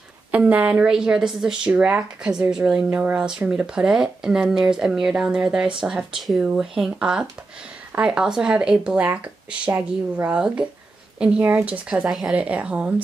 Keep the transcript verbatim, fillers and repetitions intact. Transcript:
And then right here, this is a shoe rack because there's really nowhere else for me to put it. And then there's a mirror down there that I still have to hang up. I also have a black shaggy rug in here just because I had it at home.